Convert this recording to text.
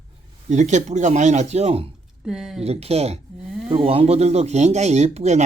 이렇게 뿌리가 많이 났죠? 네. 이렇게. 네. 그리고 왕버들도 굉장히 예쁘게.